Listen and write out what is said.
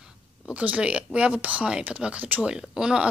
Because look, we have a pipe at the back of the toilet. Well, not.